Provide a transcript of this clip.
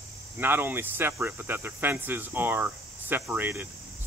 Not only separate, but that their fences are separated.